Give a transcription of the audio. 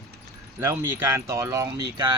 แล้วมีการต่อรองมีกา